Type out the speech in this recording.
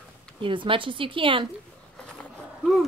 Eat as much as you can.